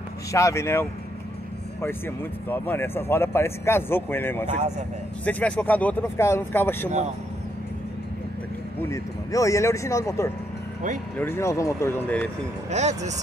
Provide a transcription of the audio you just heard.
Chave, né? O Corsinha é muito top. Mano, essas rodas parece que casou com ele, hein, mano. Casa, velho. Se você tivesse colocado outra, não ficava chamando. Não. Puta que bonito, mano. E ele é original do motor. Oi? Ele é original do motorzão dele, assim. É, 16.